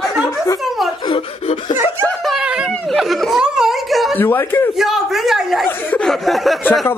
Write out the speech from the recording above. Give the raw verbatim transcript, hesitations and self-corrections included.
I love you so much. Thank you. Oh my God. You like it? Yeah, very I like it. Check out.